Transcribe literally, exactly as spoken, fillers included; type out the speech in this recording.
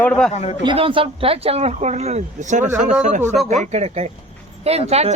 ಇದೊಂದ್ ಸ್ವಲ್ಪ ಟ್ರ್ಯಾಕ್ ಚಾಲು ಮಾಡ್ಕೊಡ್ರಿ. Sir sir sir, ಕೈ ಕಡೆ ಕೈ. ಏನ್ ಟ್ರ್ಯಾಕ್.